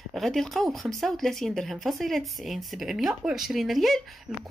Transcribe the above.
غادي نلقاو ب 35 درهم فاصلة 90، 720 ريال.